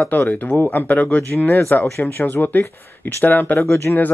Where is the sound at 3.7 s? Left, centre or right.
Left.